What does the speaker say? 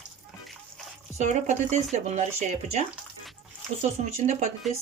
Sonra patatesle bunları şey yapacağım. Bu sosun içinde patates.